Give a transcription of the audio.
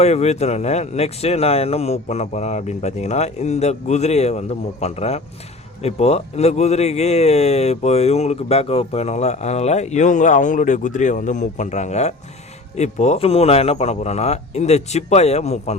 வீழ்த்தினோன்னே next நான் என்ன move பண்ண போகிறேன் அப்படின்னு பார்த்தீங்கன்னா, இந்த குதிரையை வந்து மூவ் பண்ணுறேன். இப்போது இந்த குதிரைக்கு இப்போது இவங்களுக்கு பேக்கப் வேணும்ல, அதனால் இவங்க அவங்களுடைய குதிரையை வந்து மூவ் பண்ணுறாங்க. இப்போது மூவ் நான் என்ன பண்ண போகிறேன்னா, இந்த சிப்பாயை மூவ் பண்ணுறேன்.